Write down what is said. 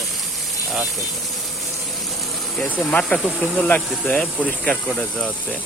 আচ্ছা আচ্ছা, ঠিক আছে। মাঠটা খুব সুন্দর লাগতেছে পরিষ্কার করে দেওয়াতে।